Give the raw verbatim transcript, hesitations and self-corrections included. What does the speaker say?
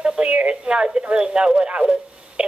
Couple of years, you know, I didn't really know what I was.